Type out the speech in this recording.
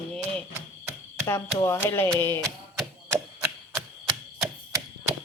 นี้ ตำถั่วให้แหลก